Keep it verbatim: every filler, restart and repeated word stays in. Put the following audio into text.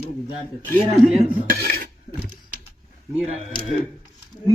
ನೀರ್ ಹಾಕ್ಲಿ, ನೀರ್ ಹಾಕ್.